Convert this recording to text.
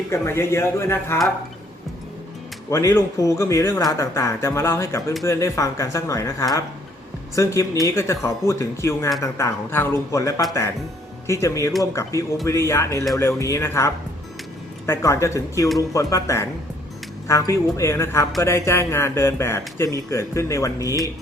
กันมาเยอะๆด้วยนะครับ วันนี้ลุงภูก็มีเรื่องราวต่างๆ จะมาเล่าให้กับเพื่อนๆได้ฟังกันสักหน่อยนะครับ ซึ่งคลิปนี้ก็จะขอพูดถึงคิวงานต่างๆ ของทางลุงพลและป้าแตนที่จะมีร่วมกับพี่อุ๊บวิริยะในเร็วๆนี้นะครับ แต่ก่อนจะถึงคิวลุงพลป้าแตน ทางพี่อุ๊บเองนะครับ ก็ได้แจ้งงานเดินแบบที่จะมีเกิดขึ้นในวันนี้